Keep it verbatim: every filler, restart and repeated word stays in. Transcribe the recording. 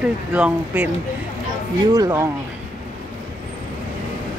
Long Pin Yulong.